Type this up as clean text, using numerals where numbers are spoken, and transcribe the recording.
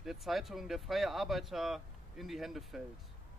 Der Zeitung Der Freie Arbeiter in die Hände fällt.